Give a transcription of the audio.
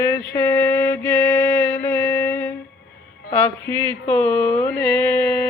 এসে গেলে আখি কোণে।